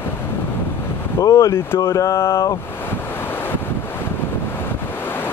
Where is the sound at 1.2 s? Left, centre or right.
Left.